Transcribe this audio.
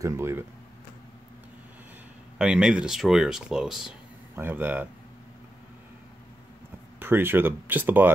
Couldn't believe it. I mean, maybe the Destroyer is close. I have that. I'm pretty sure just the body.